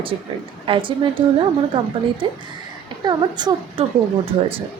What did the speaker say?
Achievement হলো আমার কোম্পানিতে একটা আমার ছোট্ট প্রমোট হয়েছে।